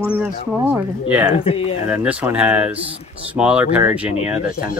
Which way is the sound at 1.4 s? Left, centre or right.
Left.